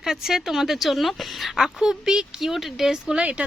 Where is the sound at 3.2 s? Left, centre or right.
Right.